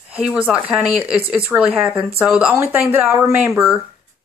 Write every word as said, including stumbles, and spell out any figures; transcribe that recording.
He was like, honey, it's, it's really happened. So the only thing that I remember